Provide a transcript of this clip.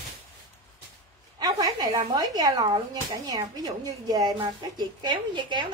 Áo khoác này là mới ra lò luôn nha cả nhà. Ví dụ như về mà các chị kéo cái dây kéo.